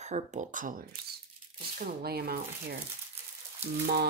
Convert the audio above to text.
Purple colors. I'm just going to lay them out here.